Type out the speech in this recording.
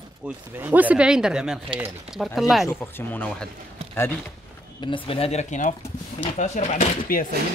و70 درهم. ثمن خيالي. تبارك الله عليك. شوف أختي منى واحد هذه، بالنسبة لهذه راه كاينه فيها شي 400 pièce هي.